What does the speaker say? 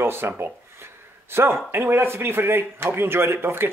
Real simple. So, anyway, that's the video for today. Hope you enjoyed it. Don't forget